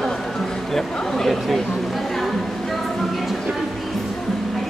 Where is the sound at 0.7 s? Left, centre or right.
Centre.